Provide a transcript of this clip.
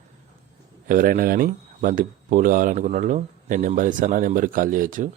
ఎవరైనా కానీ బంతి పూలు కావాలనుకున్న వాళ్ళు నేను నెంబర్ ఇస్తాను, ఆ నెంబర్కి కాల్ చేయొచ్చు.